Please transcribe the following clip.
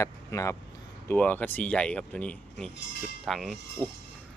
นะครับ ตัวคัสซีใหญ่ครับตัวนี้นี่ชุดถังอู้